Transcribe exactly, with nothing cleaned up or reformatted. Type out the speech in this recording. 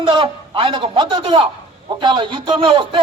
అందరం ఆయనకు మద్దతుగా ఒకవేళ యుద్ధమే వస్తే.